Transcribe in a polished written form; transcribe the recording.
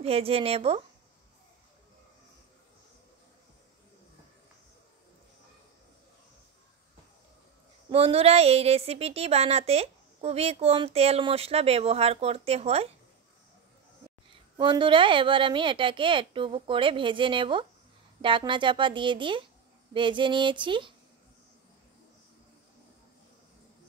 ভেজে নেব। বন্ধুরা, এই রেসিপিটি বানাতে খুবই কম তেল মশলা ব্যবহার করতে হয়। বন্ধুরা, এবার আমি এটাকে একটু করে ভেজে নেব। ঢাকনা চাপা দিয়ে দিয়ে ভেজে নিয়েছি।